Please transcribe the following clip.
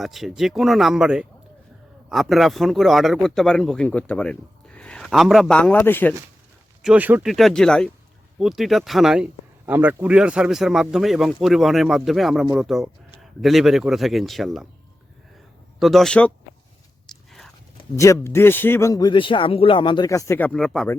আছে। যে কোনো নাম্বারে আপনারা ফোন করে অর্ডার করতে পারেন, বুকিং করতে পারেন। আমরা বাংলাদেশের 64টা জেলায় প্রতিটা থানায় আমরা কুরিয়ার সার্ভিসের মাধ্যমে এবং পরিবহনের মাধ্যমে আমরা মূলত ডেলিভারি করে থাকি ইনশাল্লাহ। তো দর্শক, যে দেশি এবং বিদেশি আমগুলো আমাদের কাছ থেকে আপনারা পাবেন।